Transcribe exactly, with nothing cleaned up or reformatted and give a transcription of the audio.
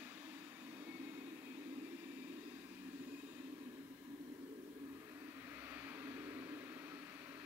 (no speech)